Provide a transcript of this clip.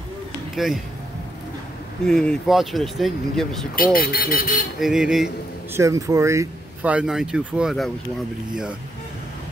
Okay. If you need any parts for this thing, you can give us a call at 888-748-5924. That was one of the